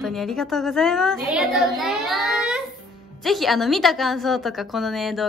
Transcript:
当にありがとうございます。ありがとうございます。ぜひ見た感想とかこのね動